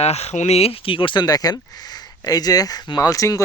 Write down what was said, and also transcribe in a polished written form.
উনি কি করছেন দেখেন, এই যে মালচিং।